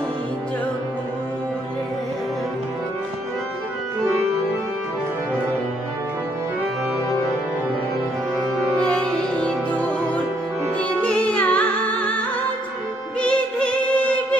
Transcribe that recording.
নিজ কুলে। এই দুর্দিনে আজ বিধি।